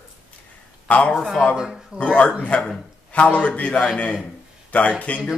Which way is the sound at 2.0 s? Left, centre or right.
Left.